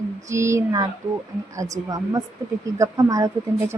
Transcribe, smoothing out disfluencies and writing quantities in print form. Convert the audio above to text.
आजी, नातू आणि आजोबा मस्तपैकी गप्पा मारत होते आणि त्याच्या.